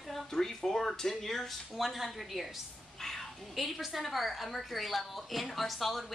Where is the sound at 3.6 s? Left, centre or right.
Centre.